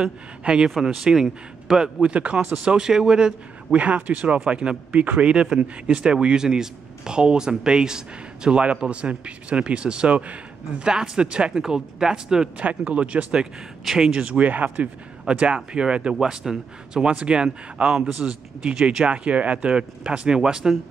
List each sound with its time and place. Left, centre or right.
0.4 s speech: centre
2.0 s speech: right
3.7 s speech: right
12.5 s speech: right
17.1 s speech: right